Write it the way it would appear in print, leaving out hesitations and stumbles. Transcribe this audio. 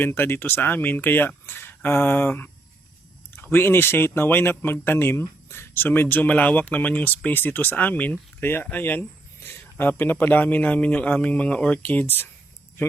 Benta dito sa amin. Kaya we initiate na why not magtanim. So medyo malawak naman yung space dito sa amin. Kaya ayan, pinapadami namin yung aming mga orchids. Yung